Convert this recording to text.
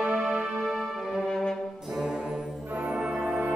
(no speech)